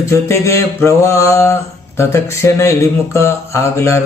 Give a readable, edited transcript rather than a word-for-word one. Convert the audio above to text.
ಜೊತೆಗೆ ಪ್ರವಾಹ ತತ್ಕ್ಷಣ ಇಳಿಮುಖ ಆಗಲಾರ.